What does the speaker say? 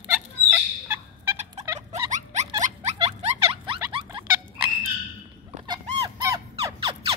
(no speech)